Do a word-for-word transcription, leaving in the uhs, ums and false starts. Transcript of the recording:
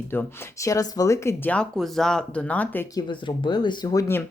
Ще раз велике дякую за донати, які ви зробили. Сьогодні.